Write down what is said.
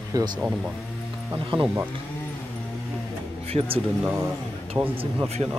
Hier ist auch nochmal ein Hanomag. Vierzylinder, 1784.